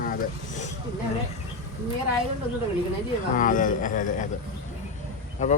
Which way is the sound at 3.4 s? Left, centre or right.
Left.